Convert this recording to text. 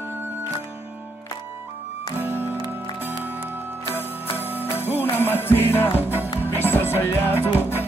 Una mattina mi sono svegliato.